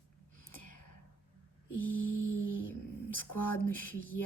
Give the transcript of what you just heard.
І складнощі є.